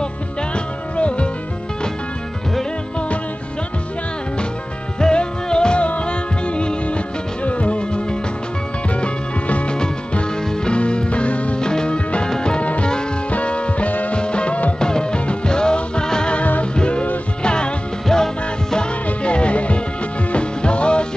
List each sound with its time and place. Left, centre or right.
0.9 s music: left
5.0 s music: left
11.6 s music: left
14.1 s music: left
14.8 s music: centre
16.3 s music: left
16.7 s music: left
18.0 s music: centre
19.0 s music: left